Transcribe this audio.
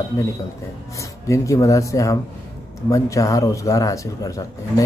में निकलते हैं, जिनकी मदद से हम मनचाहा रोज़गार हासिल कर सकते हैं।